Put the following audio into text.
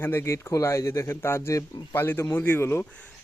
এখান থেকে গেট খোলা, এই যে দেখেন তার যে পালিত মুরগিগুলো।